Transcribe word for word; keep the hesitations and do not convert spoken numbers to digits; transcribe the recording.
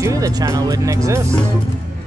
The channel wouldn't exist.